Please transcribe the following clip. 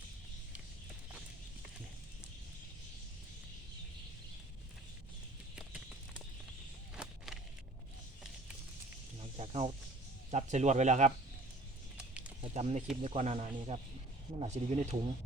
หลังจากเขา จับใส่ลวดไว้แล้วครับ ถ้าจำในคลิปในก่อนหน้านี้ครับมันอาจจะอยู่ในถุง